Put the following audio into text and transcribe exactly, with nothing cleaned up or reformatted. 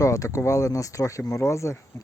Атакували нас трохи морози.